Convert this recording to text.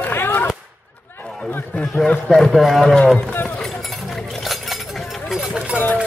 A úspěšně odstartováno.